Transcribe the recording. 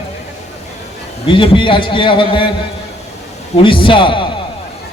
BJP আজকে আমাদের উড়িষ্যা।